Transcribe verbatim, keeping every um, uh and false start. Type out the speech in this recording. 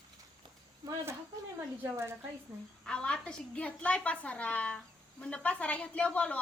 मला तर हक्क नाही मला जेवायला काहीच नाही. अहो आताशी घेतलाय पसारा, म्हणलं पसारा घेतल्यावर बोलवा.